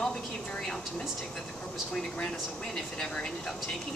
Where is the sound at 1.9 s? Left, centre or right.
Centre.